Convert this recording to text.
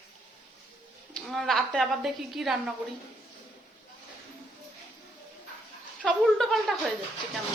রাতে আবার দেখি কি রান্না করি। সব উল্টো পাল্টা হয়ে যাচ্ছে কেন।